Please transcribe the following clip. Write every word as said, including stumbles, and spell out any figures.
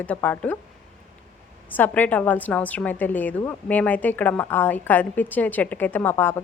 పాటు సపరేట్ అవ్వాల్సిన అవసరం అయితే లేదు. మేమైతే ఇక్కడ కనిపించే చెట్టుకైతే మా పాప.